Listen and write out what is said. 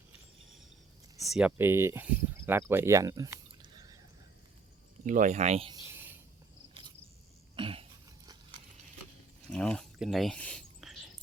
เสียบไป ลักไว้ยัน ลอยหาย เอาเป็นไง